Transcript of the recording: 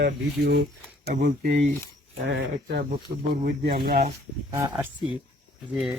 Video বলতেই একটা বক্তব্যের মধ্যে আমরা আসছি যে।